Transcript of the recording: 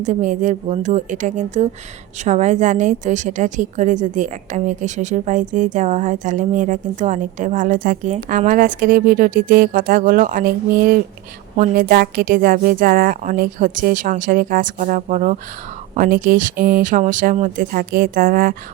কিন্তু মেয়েদের বন্ধু, এটা কিন্তু সবাই জানে। তো সেটা ঠিক করে যদি একটা মেয়েকে শ্বশুর বাড়িতে দেওয়া হয় তাহলে মেয়েরা কিন্তু অনেকটাই ভালো থাকে। আমার আজকের এই ভিডিওটিতে কথাগুলো অনেক মেয়ের মনে দাগ কেটে যাবে, যারা অনেক হচ্ছে সংসারে কাজ করার পরও অনেকেই সমস্যার মধ্যে থাকে, তারা।